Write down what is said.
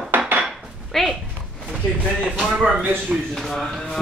Wait. Okay, Penny, if one of our mysteries is on, then